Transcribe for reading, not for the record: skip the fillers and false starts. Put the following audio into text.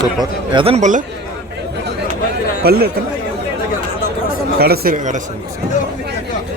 Super. எத்தனை பல்லு? பல்லு எத்தனை? கடைசி கடைசி.